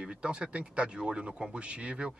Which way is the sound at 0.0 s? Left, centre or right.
Right.